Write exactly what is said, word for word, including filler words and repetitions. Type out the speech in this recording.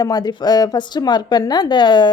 மாதிரி first mark பண்ண அந்த.